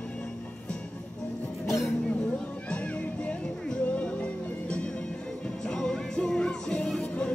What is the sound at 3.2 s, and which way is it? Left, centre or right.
Music, centre.